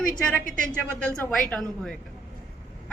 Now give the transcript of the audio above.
विचारा की त्यांच्याबद्दलचा वाईट अनुभव आहे का?